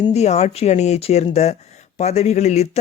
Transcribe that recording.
இந்திய ஆட்சி அணியைச் சேர்ந்த பதவிகளில்.